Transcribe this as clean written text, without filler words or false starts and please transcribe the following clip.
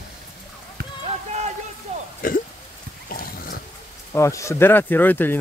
O, će se derati roditelji.